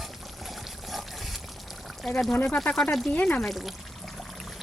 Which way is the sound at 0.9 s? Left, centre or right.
Centre.